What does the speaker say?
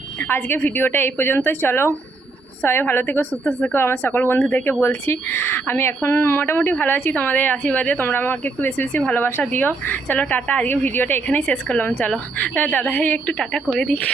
আজকে ভিডিওটা এই পর্যন্তই। চলো সবাই ভালো থেকো, সুস্থ থেকো। আমার সকল বন্ধুদেরকে বলছি, আমি এখন মোটামুটি ভালো আছি তোমাদের আশীর্বাদে। তোমরা আমাকে একটু বেশি বেশি ভালোবাসা দিও। চলো টাটা, আজকে ভিডিওটা এখানেই শেষ করলাম। চলো দাদাভাই একটু টাটা করে দিই।